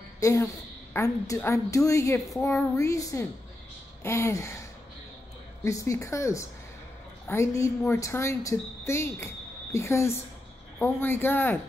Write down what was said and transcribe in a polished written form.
If I'm doing it for a reason, and it's because I need more time to think, because, oh my God.